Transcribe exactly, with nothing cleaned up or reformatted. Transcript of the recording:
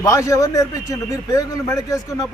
భాష ఎవరు నేర్పించిండ్రు? మీరు పేగులు మెడకేసుకున్నప్పుడు.